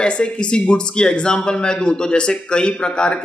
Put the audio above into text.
ऐसे किसी गुड्स की एग्जांपल मैं दूं तो जैसे कई प्रकार के